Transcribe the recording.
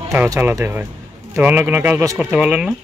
তাও চালাতে হয়। তো অন্য কোনো কাজ বাজ করতে পারলেন না?